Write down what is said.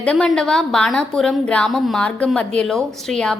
పెద్దమండవ బాణాపురం గ్రామం మార్గం మధ్యలో శ్రీ.